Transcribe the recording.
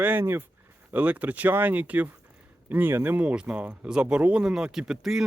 Фенів, електрочайників. Ні, не можна. Заборонено, кипятильників.